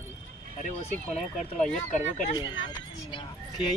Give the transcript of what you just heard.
अरे वसी फोनवा करत रहिए, करबो करिए। अच्छा।